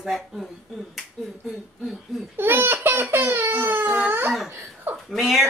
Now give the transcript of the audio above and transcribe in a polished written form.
Back. Merry.